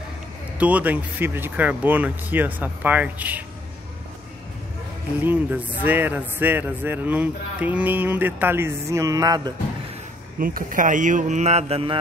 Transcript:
Toda em fibra de carbono aqui, ó, essa parte. Linda, zero, zero, zero. Não tem nenhum detalhezinho, nada. Nunca caiu, nada, nada.